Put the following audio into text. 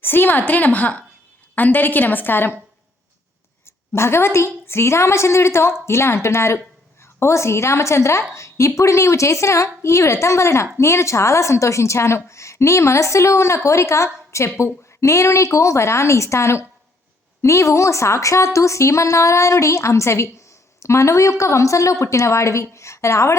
శ్రీమాత్రే నమః. అందరికీ నమస్కారం. భగవతి శ్రీరామచంద్రుడితో ఇలా అంటున్నారు. ఓ శ్రీరామచంద్ర, ఇప్పుడు నీవు చేసిన ఈ వ్రతం వలన నేను చాలా సంతోషించాను. నీ మనస్సులో ఉన్న కోరిక చెప్పు, నేను నీకు వరాన్ని ఇస్తాను. నీవు సాక్షాత్తు శ్రీమన్నారాయణుడి అంశవి, మనువు యొక్క వంశంలో పుట్టినవాడివి. రావణ.